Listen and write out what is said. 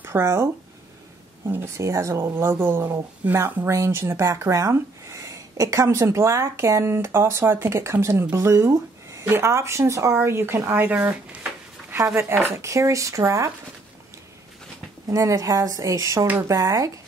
Pro. And you can see it has a little logo, a little mountain range in the background. It comes in black, and also I think it comes in blue. The options are you can either have it as a carry strap, and then it has a shoulder bag.